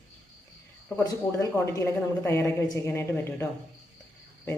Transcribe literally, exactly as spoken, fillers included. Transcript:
അപ്പോൾ കുറച്ച് കൂടുതൽ ക്വാണ്ടിറ്റിയിലൊക്കെ നമുക്ക് തയ്യാറാക്കി വെച്ചേക്കാനായിട്ട് പറ്റും കേട്ടോ. അപ്പോൾ.